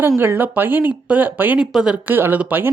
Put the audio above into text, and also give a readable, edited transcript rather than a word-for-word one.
நேரங்களில் பயணிப்பதற்கு அல்லது.